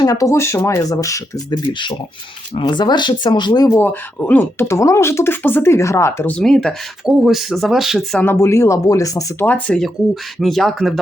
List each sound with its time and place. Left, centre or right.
0.0 s speech: left
0.3 s speech: left
2.6 s speech: left
3.7 s speech: left
4.2 s speech: left
4.5 s speech: left
6.4 s speech: centre
7.0 s speech: centre
8.4 s speech: left
9.4 s speech: left
10.4 s speech: centre